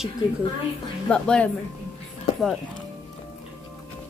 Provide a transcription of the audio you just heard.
Cuckoo. But whatever. But.